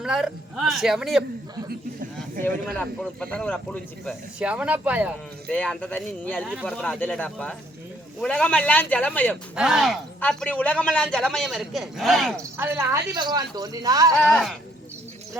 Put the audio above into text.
செவனிய. செவனி மேல அப்பளம் இப்பதானே ஒரு அப்பளம் இருந்துச்சு இப்ப. செவனப்பாயா? டேய், அந்த தண்ணி நீ அழுதி போறதுடா, அது இல்லடாப்பா. உலகமெல்லாம் ஜலமயம். அப்படி உலகமெல்லாம் ஜலமயம் இருக்கு. அதுல ஆதி பகவான் தோன்றினார்.